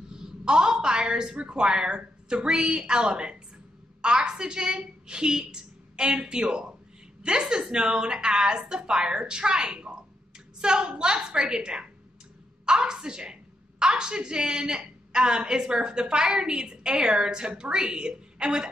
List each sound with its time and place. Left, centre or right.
0.1 s a woman's voice: right